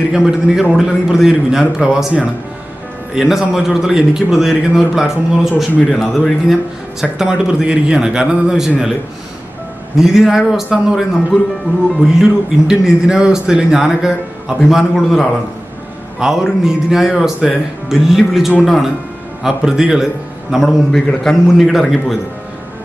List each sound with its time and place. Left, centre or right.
0.1 s a man's voice: centre
3.2 s a man's voice: centre
9.9 s a man's voice: centre
12.2 s a man's voice: centre
20.5 s a man's voice: centre